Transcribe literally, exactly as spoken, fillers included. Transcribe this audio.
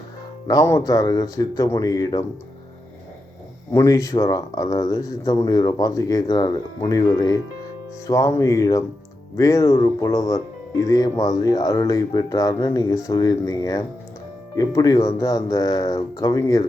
நாமதாரகர் சித்தமுனியிடம், முனீஸ்வரா, அதாவது சித்தமுனிவரை பார்த்து கேட்குறாரு, முனிவரே, சுவாமியிடம் வேறொரு புலவர் இதே மாதிரி அருளை பெற்றார்னு நீங்கள் சொல்லியிருந்தீங்க, எப்படி வந்து அந்த கவிஞர்